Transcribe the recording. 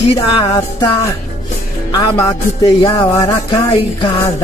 きだった。甘くて柔らかいから。